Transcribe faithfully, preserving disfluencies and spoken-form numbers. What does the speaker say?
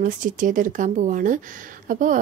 നമ്മൾ സ്റ്റിച്ച് ചെയ്തെടുക്കാൻ പോവാണ്. അപ്പോൾ.